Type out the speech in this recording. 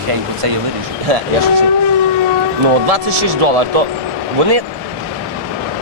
Тихенько, це я виріжу. Я шучу. Ну, 26 доларів, то вони.